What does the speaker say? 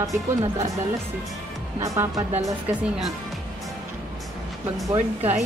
Ko nadadalas eh. Napapadalas kasi nga pag bored ka.